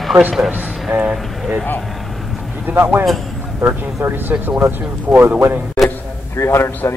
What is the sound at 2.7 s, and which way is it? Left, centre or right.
Speech, right.